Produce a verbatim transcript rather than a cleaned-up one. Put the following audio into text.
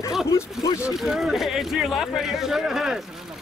Who's pushing her? Hey, to your left right here. Straight ahead.